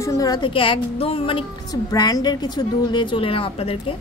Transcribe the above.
বসুন্ধরা থেকে একদম মানে কিছু ব্র্যান্ডের কিছু দুল নিয়ে চলে এলাম আপনাদেরকে।